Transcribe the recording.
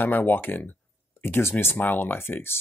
Time I walk in, it gives me a smile on my face.